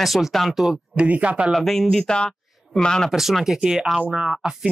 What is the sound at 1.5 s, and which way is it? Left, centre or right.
Speech, centre.